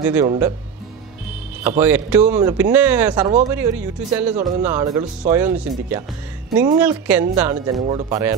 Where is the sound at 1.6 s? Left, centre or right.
Centre.